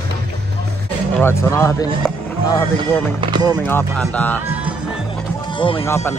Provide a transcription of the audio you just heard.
Alright, so now I've been warming up and.